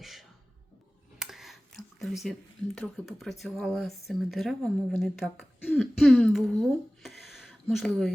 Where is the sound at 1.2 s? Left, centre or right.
Centre.